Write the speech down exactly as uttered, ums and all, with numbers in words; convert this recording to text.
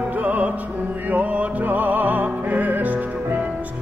To your darkest dreams.